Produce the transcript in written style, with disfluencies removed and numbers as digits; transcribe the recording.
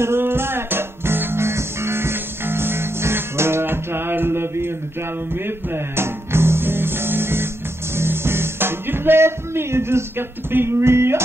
Cadillac. Well, I try to love you and you're driving me mad. And you left me, just got to be real.